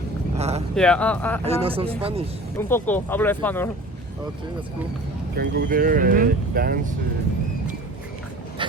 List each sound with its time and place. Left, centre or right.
0.3 s a sound: centre
0.8 s speech: centre
1.5 s speech: centre
2.6 s speech: centre
5.4 s speech: right